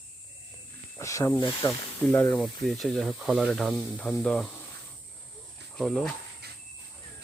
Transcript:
সামনে একটা পিলারের মতো দিয়েছে, যাই হোক হলারে ধান দেওয়া হলো।